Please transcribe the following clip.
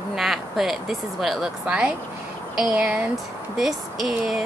Not, but this is what it looks like. And this is